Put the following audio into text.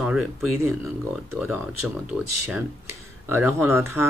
瑞不一定能够得到这么多钱啊。然后呢，他。